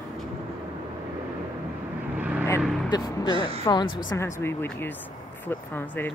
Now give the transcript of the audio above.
And the phones, sometimes we would use flip phones. They didn't.